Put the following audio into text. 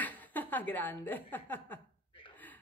Grande.